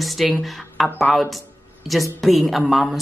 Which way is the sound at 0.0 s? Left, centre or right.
Centre.